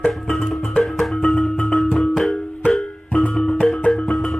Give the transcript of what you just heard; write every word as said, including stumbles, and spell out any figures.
(no speech)